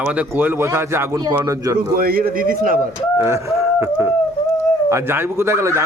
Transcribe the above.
আমাদের কোয়েল বসে আছে আগুন পোড়ানোর জন্য। ইয়েটা দিয়ে দিস না আবার। আর জামাইবু কোথায় গেল?